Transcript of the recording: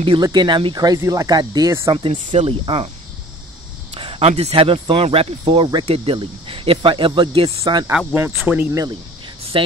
Be looking at me crazy like I did something silly, I'm just having fun rapping for a record dilly. If I ever get signed, I want 20 milli. Same.